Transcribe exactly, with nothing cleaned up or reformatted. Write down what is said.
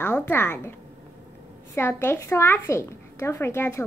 All done. So thanks for watching. Don't forget to